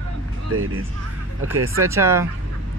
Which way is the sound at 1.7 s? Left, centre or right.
Centre.